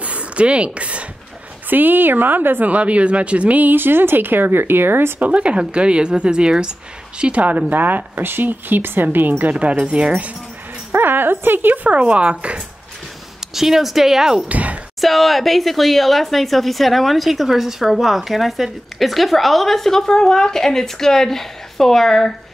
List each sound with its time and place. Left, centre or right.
0.0 s a sound: right
1.7 s speech: right
2.7 s speech: right
5.2 s speech: right
7.7 s speech: right
9.4 s speech: right
10.9 s speech: right
11.9 s speech: right
13.6 s speech: centre
14.5 s speech: right
15.0 s a woman's voice: centre